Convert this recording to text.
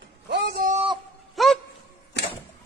Hazır. Tut.